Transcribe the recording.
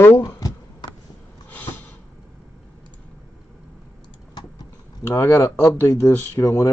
Now I got to update this, you know, whenever.